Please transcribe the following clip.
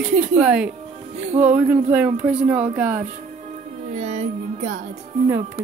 Right, what are we going to play on, Prisoner or Guard? Guard. No,